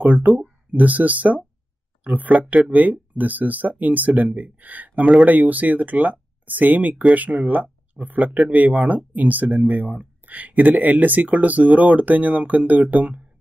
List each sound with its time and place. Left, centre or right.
0.0 s speech: right